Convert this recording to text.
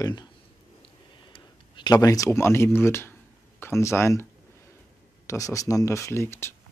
Ich glaube, wenn ich jetzt oben anheben würde, kann sein, dass es auseinanderfliegt.